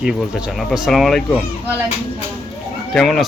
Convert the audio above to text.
কি বলতে চান? আপা আসসালামু আলাইকুম। ওয়ালাইকুম সালাম। কেমন?